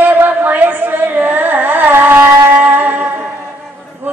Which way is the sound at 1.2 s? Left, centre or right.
Right.